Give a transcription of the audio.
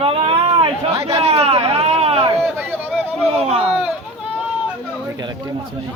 এদিকে আরেকটি মাছ।